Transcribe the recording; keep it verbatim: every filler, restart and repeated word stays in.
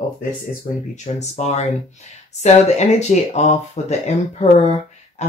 Of this is going to be transpiring. So the energy of the Emperor.